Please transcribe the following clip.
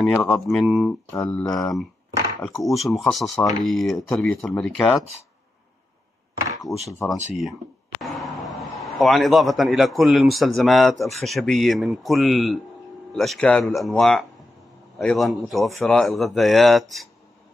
يرغب من الكؤوس المخصصة لتربية الملكات، الكؤوس الفرنسية. طبعا إضافة إلى كل المستلزمات الخشبية من كل الأشكال والأنواع أيضا متوفرة، الغذايات.